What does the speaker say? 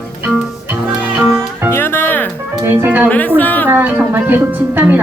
이현아. 네, 제가 웃고 있지만 정말 계속 진땀이.